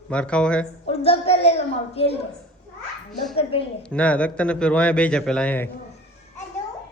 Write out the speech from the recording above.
માર ખાવો હે? और દફતર લે લો મારું, પહેર લે, દફતર પહેર લે. ના, દખતર ને પેરું. અહીંયા બે જા પેલા અહીંયા.